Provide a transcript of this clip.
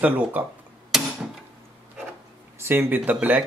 The lock up. Same with the black.